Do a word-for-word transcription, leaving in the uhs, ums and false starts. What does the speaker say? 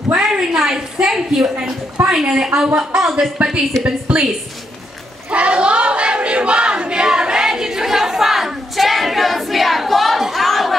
Very nice, thank you. And finally, our oldest participants, please. Hello everyone, we are ready to have fun. Champions, we are called our.